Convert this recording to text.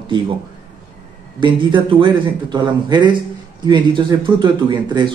Contigo. Bendita tú eres entre todas las mujeres y bendito es el fruto de tu vientre.